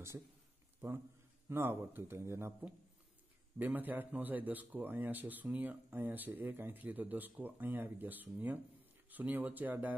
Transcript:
હશે, પણ ન આવડતું તો ધ્યાન આપવું. બેમાંથી 8 નો જાય દસકો, અહીંયા છે શૂન્ય, અહીંયા છે એક, અહીંથી લીધો દસકો, અહીંયા આવી ગયા શૂન્ય, શૂન્ય વચ્ચે આ.